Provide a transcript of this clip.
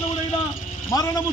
మానవుడైనా మరణము.